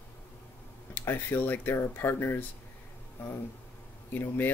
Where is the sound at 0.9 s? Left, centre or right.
Left.